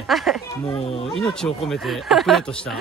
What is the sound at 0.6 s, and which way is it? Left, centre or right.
Speech, centre.